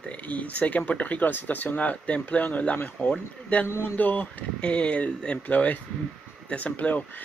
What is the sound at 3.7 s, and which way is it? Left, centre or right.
Speech, left.